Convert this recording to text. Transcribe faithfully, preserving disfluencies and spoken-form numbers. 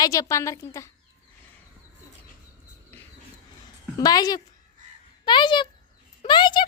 Bye చెప్పు అందరికి. ఇంకా బాయ్ చెప్పు, బాయ్ చెప్పు, బాయ్ చెప్పు.